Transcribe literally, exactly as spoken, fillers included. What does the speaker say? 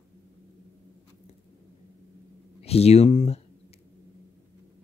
Hume.